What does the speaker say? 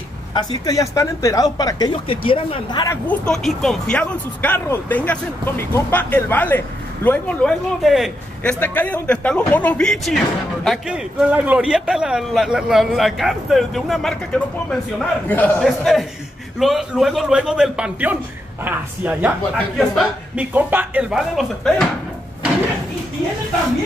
Así que ya están enterados para aquellos que quieran andar a gusto y confiado en sus carros. Vénganse con mi compa El Vale. Luego, luego de esta calle donde están los monos bichis. Aquí, en la glorieta, la cárcel de una marca que no puedo mencionar. Luego, luego del panteón. Hacia allá, aquí está mi compa El Vale los espera. Miren, y tiene también.